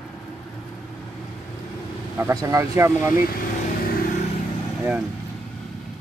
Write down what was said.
Nakasangal siya mga mate. Ayan.